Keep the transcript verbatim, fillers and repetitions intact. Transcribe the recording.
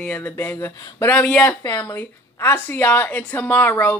Any other banger. But um, yeah, family. I'll see y'all in tomorrow.